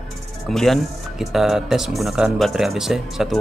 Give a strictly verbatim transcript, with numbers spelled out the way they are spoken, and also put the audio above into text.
Kemudian kita tes menggunakan baterai A B C satu.